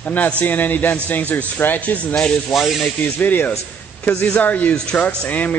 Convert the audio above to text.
I'm not seeing any dents, dings, or scratches, and that is why we make these videos. Because these are used trucks, and we